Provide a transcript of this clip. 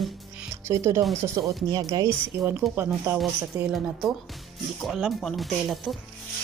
So ito daw ang isusuot niya, guys. Iwan ko kung anong tawag sa tela na to. Hindi ko alam kung anong tela to.